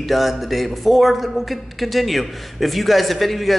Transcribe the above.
Done the day before, then we'll continue. If any of you guys